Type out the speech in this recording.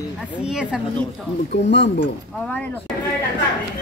Así es, amiguito. Con mambo.